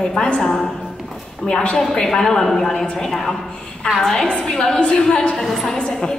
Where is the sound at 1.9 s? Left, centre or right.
Centre.